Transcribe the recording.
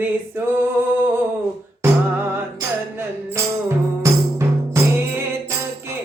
ಆತನನ್ನು ಏತಕ್ಕೆ?